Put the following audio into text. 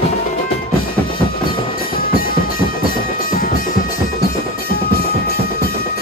(no speech)